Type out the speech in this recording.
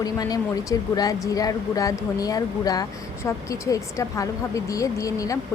পরিমাণে মরিচের গুঁড়া, জিরার গুঁড়া, ধনিয়ার গুঁড়া সব কিছু এক্সট্রা ভালোভাবে দিয়ে দিয়ে নিলাম।